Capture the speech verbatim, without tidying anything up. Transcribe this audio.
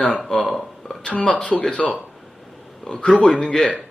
어, 천막 속에서 어, 그러고 있는 게.